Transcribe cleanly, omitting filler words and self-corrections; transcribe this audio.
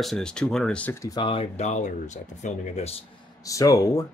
Is $265 at the filming of this. So